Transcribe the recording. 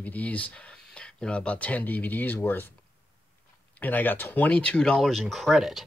DVDs, you know, about 10 DVDs worth. And I got $22 in credit.